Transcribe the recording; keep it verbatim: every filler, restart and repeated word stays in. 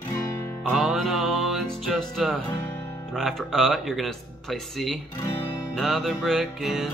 All in all, it's just a... And right after uh, you're gonna play C. Another brick in.